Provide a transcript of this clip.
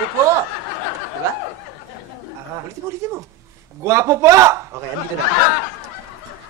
Po! Diba? Ulitin mo, ulitin mo. Gwapo po! Okay, andito na.